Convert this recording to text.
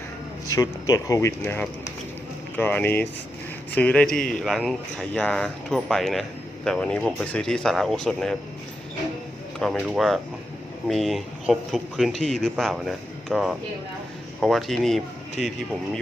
ชุดตรวจโควิดนะครับ ก็อันนี้ ซื้อได้ที่ร้านขายยาทั่วไปนะ แต่วันนี้ผมไปซื้อที่สาราโอสถนะครับ ก็ไม่รู้ว่า มีครบทุกพื้นที่หรือเปล่านะ ก็ เพราะว่าที่นี่ที่ที่ผมอยู่